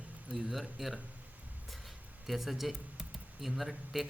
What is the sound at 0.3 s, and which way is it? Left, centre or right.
A man's voice, centre.